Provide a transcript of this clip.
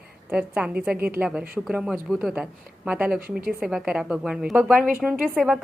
तर चांदीचं घेतल्यावर शुक्र मजबूत होतात. माता लक्ष्मीची सेवा करा, भगवान विष्णूंची सेवा.